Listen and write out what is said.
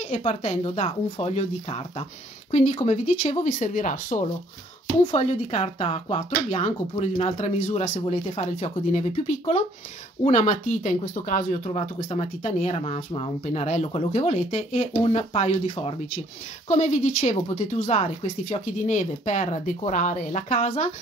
E partendo da un foglio di carta. Quindi, come vi dicevo, vi servirà solo un foglio di carta A4 bianco oppure di un'altra misura se volete fare il fiocco di neve più piccolo, una matita, in questo caso io ho trovato questa matita nera, ma insomma un pennarello, quello che volete, e un paio di forbici. Come vi dicevo, potete usare questi fiocchi di neve per decorare la casa.